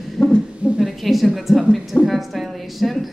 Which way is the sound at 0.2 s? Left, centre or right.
Left.